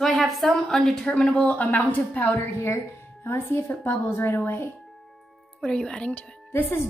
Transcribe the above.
So I have some undeterminable amount of powder here. I wanna see if it bubbles right away. What are you adding to it? This is